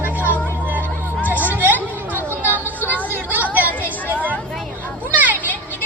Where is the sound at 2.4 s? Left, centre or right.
Left.